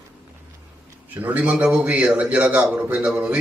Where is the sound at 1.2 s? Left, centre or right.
Centre.